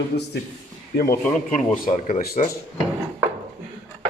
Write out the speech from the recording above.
Yıldız tip bir motorun turbosu arkadaşlar.